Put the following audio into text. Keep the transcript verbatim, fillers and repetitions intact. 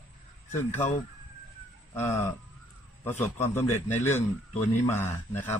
ซึ่งเขา เอ่อ ประสบความสำเร็จในเรื่องตัวนี้มานะครับ